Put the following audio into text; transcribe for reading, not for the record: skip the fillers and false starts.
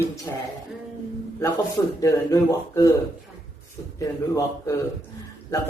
Wheelchair แล้วก็ฝึกเดินด้วย walker ค่ะ ฝึกเดินด้วย walker แล้ว